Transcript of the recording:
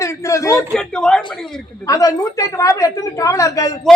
இருக்கிறது. 108 வாய்ப்படிகள் இருக்கின்றது. அந்த 108 வாய்ப்பு எத்தனை காவலர்கள்?